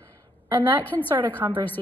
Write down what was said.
And that can start a conversation.